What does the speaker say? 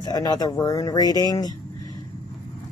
Another rune reading.